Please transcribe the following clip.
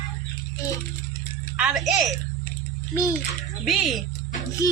R A. B. B.